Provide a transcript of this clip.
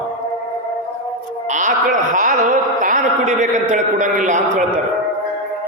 ಆಕಳ ಹಾಲು ತಾನು ಕುಡಿಬೇಕಂತ ಹೇಳಿ ಕೊಡಂಗಿಲ್ಲ ಅಂತ ಹೇಳ್ತಾರೆ.